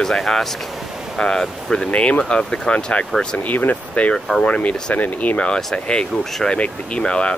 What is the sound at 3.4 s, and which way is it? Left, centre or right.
Speech, left.